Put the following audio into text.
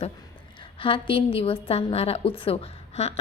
हा 3 दिवस चालणारा उत्सव हा.